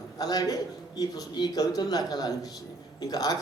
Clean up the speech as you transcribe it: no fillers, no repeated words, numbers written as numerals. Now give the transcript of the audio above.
అలాగే ఈ కవితలు నాకు అలా అనిపిస్తుంది. ఇంకా.